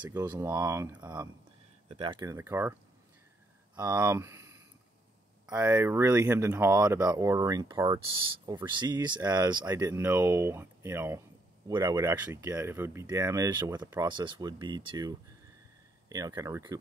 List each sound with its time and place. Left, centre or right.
0.0 s speech: centre
3.7 s speech: centre